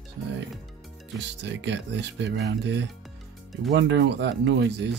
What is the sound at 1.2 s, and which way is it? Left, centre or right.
Speech, right.